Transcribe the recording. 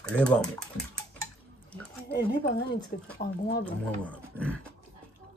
レバーも。え、レバー何作った？あ、ごま油。ごま油。